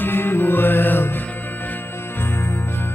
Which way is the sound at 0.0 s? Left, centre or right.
Left.